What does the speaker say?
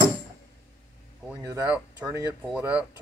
Pulling it out, turning it, pull it out,